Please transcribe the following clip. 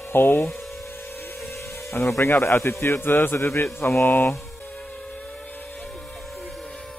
Hold. I'm going to bring up the altitude just a little bit some more.